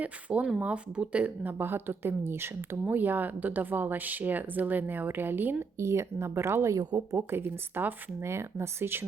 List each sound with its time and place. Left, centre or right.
0.0 s speech: right
1.5 s speech: right
2.9 s speech: right
5.7 s a woman's voice: right
8.2 s a woman's voice: right